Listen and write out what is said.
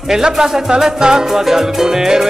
En la plaza está la estatua de algún héroe.